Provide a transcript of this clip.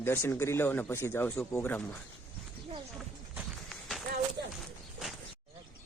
દર્શન કરી લઉં અને પછી જાઉં છું પ્રોગ્રામમાં.